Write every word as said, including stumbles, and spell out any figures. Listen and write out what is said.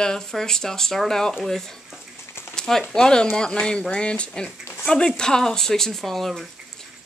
Uh, first, I'll start out with like a lot of them aren't name brands, and my big pile's fixing to fall over.